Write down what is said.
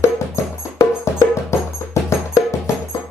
(no speech)